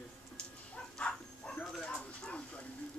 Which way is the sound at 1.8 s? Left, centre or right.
Left.